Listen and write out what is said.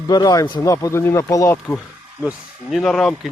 Збираємося, нападу ні на палатку, ні на рамки.